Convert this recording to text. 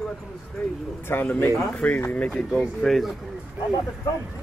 Time to make it crazy, make it go crazy.